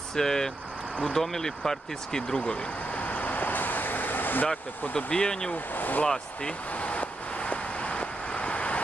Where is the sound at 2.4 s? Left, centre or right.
Left.